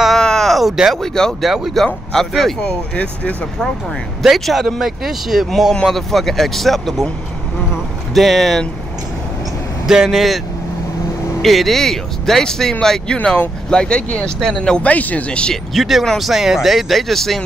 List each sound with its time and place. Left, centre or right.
0.2 s a sound: centre
1.0 s speech: centre
1.4 s speech: centre
4.2 s speech: centre
8.1 s speech: centre
9.8 s speech: centre
11.4 s speech: centre
15.5 s speech: centre